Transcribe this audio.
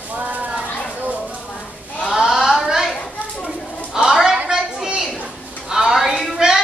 All right. All right, red team. Are you ready?